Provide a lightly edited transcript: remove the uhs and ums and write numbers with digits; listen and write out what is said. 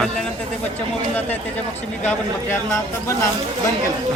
आणल्यानंतर ते बच्चे मरून जात आहे. त्याच्यापेक्षा मी गाभण बकऱ्यांना आता बंद केलं.